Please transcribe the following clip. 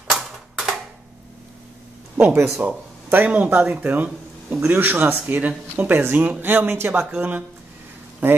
Bom, pessoal, tá aí montado então o grill churrasqueira com pezinho, realmente é bacana, né?